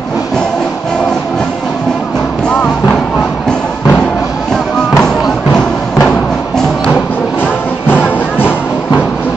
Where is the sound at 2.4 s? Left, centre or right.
Centre.